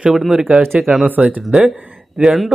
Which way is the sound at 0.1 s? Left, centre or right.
Centre.